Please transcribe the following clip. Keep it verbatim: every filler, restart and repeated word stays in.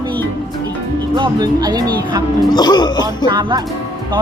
มีอีกอีกรอบนึงอันนี้มีครั้งหนึ่งตอนนานละ